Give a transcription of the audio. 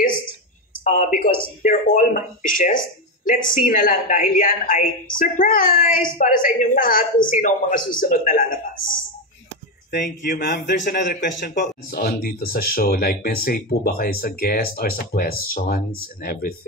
Because they're all my wishes. Let's see na lang dahil yan ay surprise para sa inyong lahat kung sino ang mga susunod na lalabas. Thank you, ma'am. There's another question po. On dito sa show? Like, may say po ba kayo sa guest or sa questions and everything?